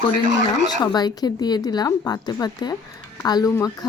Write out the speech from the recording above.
করে নিলাম, সবাইকে দিয়ে দিলাম পাতে পাতে আলু মাখা।